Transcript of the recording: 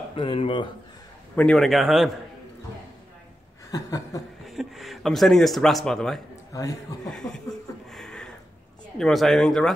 And then we'll. When do you want to go home? I'm sending this to Russ, by the way. You want to say anything to Russ?